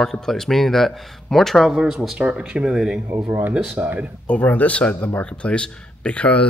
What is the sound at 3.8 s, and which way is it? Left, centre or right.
Speech, right.